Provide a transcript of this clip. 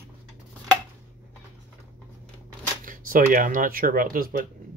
So yeah, I'm not sure about this, but